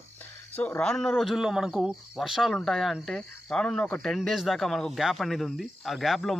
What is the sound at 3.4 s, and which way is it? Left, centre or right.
A man's voice, centre.